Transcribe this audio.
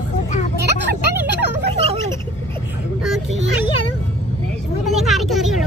എടാ, പൊട്ടാ നിന്റെ. ഓക്കേ. അയ്യോ, അത് കാറി കയറിയുള്ളൂ.